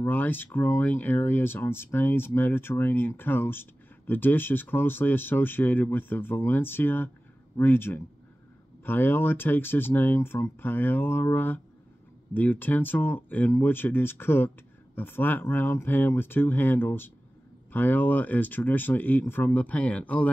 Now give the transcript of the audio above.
Rice-growing areas on Spain's Mediterranean coast, the dish is closely associated with the Valencia region. Paella takes its name from paellera, the utensil in which it is cooked, a flat round pan with two handles. Paella is traditionally eaten from the pan. Oh,